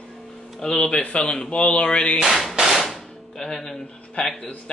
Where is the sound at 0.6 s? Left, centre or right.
Centre.